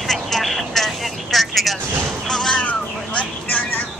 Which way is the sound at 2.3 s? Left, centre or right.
Centre.